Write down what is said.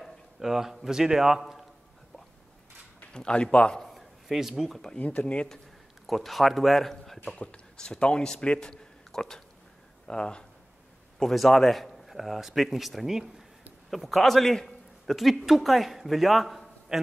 V ZDA ali pa Facebook ali pa internet kot hardware ali pa kot svetovni splet, kot povezave spletnih strani, so pokazali, da tudi tukaj velja.